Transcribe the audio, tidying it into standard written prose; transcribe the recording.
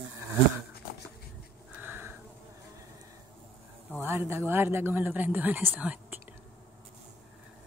Guarda, guarda come lo prendo bene stamattina.